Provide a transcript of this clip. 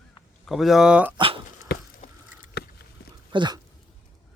가보자. 가자.